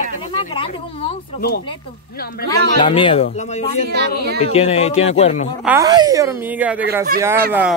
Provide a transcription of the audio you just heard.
Es más grande, es un monstruo completo. No, hombre. Da miedo. La mayoría de toros. Y tiene cuernos. ¡Ay, hormiga desgraciada!